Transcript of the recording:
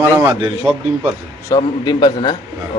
মাদি সব ডিম পারছে। সব ডিম পারছে না?